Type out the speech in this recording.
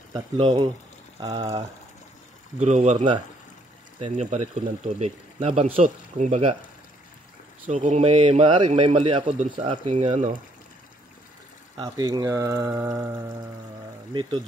Tatlong grower na. Then yung palit ko ng tubig. Nabansot, kung baga. So kung may maaring may mali ako doon sa aking method.